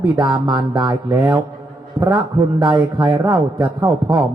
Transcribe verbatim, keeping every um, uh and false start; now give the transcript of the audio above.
บิดามารดาอีกแล้ว พระคุณใดใครเล่าจะเท่าพ่อ